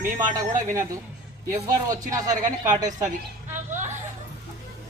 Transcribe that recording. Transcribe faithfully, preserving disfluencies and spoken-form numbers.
మీ మాట కూడా వినదు. ఎవ్వరు వచ్చినా సరే కానీ కాటేస్తుంది.